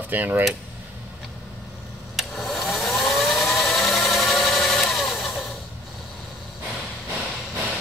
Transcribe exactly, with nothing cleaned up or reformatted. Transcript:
And right.